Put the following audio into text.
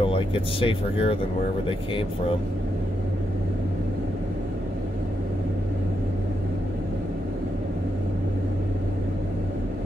Like it's safer here than wherever they came from.